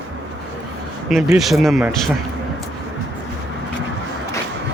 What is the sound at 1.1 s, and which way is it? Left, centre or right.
Speech, centre.